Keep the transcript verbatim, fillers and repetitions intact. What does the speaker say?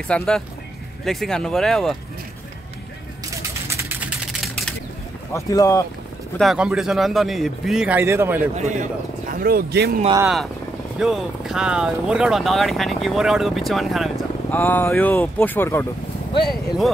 त फ्लेक्सिङ हान्नु पऱ्यो अब। अस्ति ल उता कम्पिटिसनमा नि त नि हेभी खाइदिएँ त मैले प्रोटिन त। हाम्रो गेममा यो खा वर्कआउटभन्दा अगाडि खाने कि वर्कआउटको बिचमा पनि खाना मिल्छ? यो पोस्ट वर्कआउट हो। हो।